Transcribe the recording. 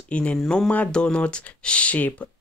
in a normal donut shape.